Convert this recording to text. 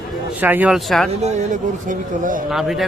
শাহিওয়াল সার। এলো গরু ছবি তোলা। নাভিটা।